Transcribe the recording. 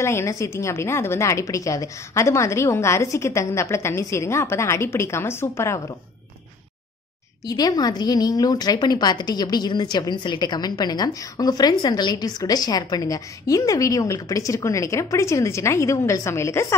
எண்ணெய் சேர்த்திங்க அப்படின்னா அது வந்து அடிப்பிடிக்காது. அது மாதிரி உங்கள் அரிசிக்கு தகுந்தாப்புல தண்ணி சேருங்க, அப்போ தான் அடிப்பிடிக்காமல் சூப்பராக வரும். இதே மாதிரியே நீங்களும் ட்ரை பண்ணி பார்த்துட்டு எப்படி இருந்துச்சு அப்படின்னு சொல்லிட்டு கமெண்ட் பண்ணுங்க. உங்க friends and relatives கூட ஷேர் பண்ணுங்க. இந்த வீடியோ உங்களுக்கு பிடிச்சிருக்கும்னு நினைக்கிறேன். பிடிச்சிருந்துச்சுன்னா இது உங்கள் சமையலுக்கு.